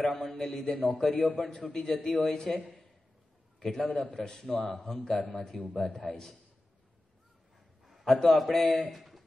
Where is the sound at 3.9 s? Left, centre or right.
Left.